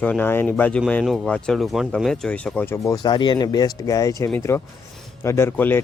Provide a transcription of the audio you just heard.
અને આ એની બાજુમાં એનું વાછરડું પણ તમે જોઈ શકો છો. બહુ સારી અને બેસ્ટ ગાય છે મિત્રો. Udder quality.